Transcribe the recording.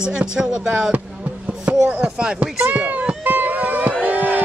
Until about 4 or 5 weeks ago.